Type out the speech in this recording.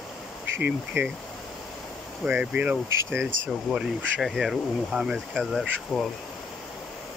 Šimke, koja je bila učiteljica u Gornjem Šeheru u Muhamed Kadar školi.